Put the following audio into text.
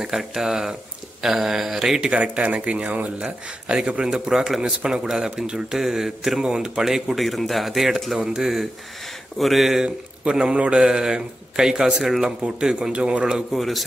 கரெக்டாக ரேட்டு கரெக்டாக எனக்கு ஞாபகம் இல்லை. அதுக்கப்புறம் இந்த புறாக்களை மிஸ் பண்ணக்கூடாது அப்படின்னு சொல்லிட்டு திரும்ப வந்து பழைய கூடு இருந்த அதே இடத்துல வந்து ஒரு நம்மளோட கை காசுகள்லாம் போட்டு கொஞ்சம் ஓரளவுக்கு ஒரு